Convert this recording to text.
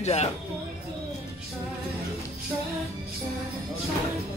Job.